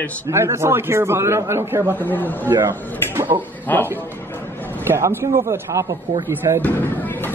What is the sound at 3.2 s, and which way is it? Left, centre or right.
Speech, right.